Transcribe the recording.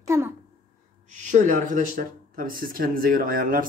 Tamam. Şöyle arkadaşlar. Tabii siz kendinize göre ayarlarsınız.